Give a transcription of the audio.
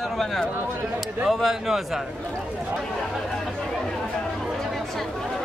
ئەو بە 9000.